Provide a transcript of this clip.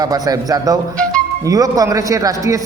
बाबासाहेब जाधव, युवक काँग्रेसचे राष्ट्रीय.